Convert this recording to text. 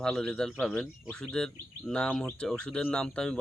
ভালো রেজাল্ট পাবেন। ওষুধের নাম তো আমি।